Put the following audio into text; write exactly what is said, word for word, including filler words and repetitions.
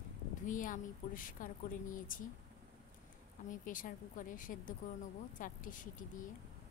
ধুয়ে আমি পরিষ্কার করে নিয়েছি। আমি প্রেশার কুকারে সেদ্ধ করে নেবো চারটে সিটি দিয়ে।